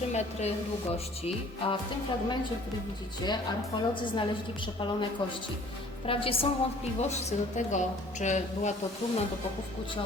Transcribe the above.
Metry długości, a w tym fragmencie, który widzicie, archeolodzy znaleźli przepalone kości. Wprawdzie są wątpliwości co do tego, czy była to trumna do pochówku ciał.